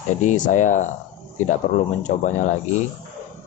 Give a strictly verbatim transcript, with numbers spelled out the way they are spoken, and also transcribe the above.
Jadi saya tidak perlu mencobanya lagi.